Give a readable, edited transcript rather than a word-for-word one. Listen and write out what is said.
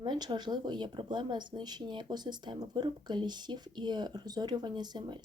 Не менш важливою є проблема знищення екосистеми, вирубки лісів і розорювання земель.